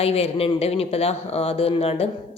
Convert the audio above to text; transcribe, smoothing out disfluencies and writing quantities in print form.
വരുന്നുണ്ട്. ഇനിയിപ്പോൾ ഇതാ അത് ഒന്നാണ്ട്.